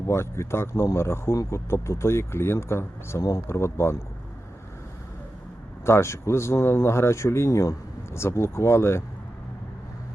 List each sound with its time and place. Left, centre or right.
0.1 s speech: left
5.8 s speech: left